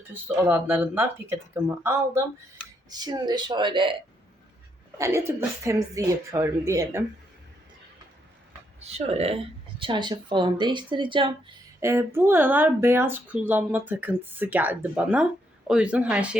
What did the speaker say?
Püslü olanlarından pike takımı aldım. Şimdi şöyle yani yatak odası temizliği yapıyorum diyelim. Şöyle çarşaf falan değiştireceğim. Bu aralar beyaz kullanma takıntısı geldi bana. O yüzden her şeyi